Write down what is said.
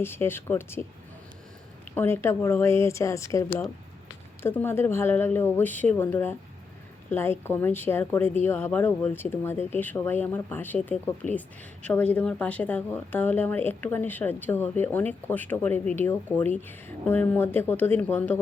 শেষ করছি। অনেকটা বড় হয়ে গেছে আজকের ব্লগ। তো তোমাদের ভালো লাগলে অবশ্যই বন্ধুরা like, comment, share করে দিও। আবারও বলছি তোমাদেরকে, সবাই আমার পাশে থেকো প্লিজ। সবাই যদি আমার পাশে থাকো তাহলে আমার একটুখানি সাহায্য হবে। অনেক কষ্ট করে ভিডিও করি, ওর মধ্যে কতদিন বন্ধ।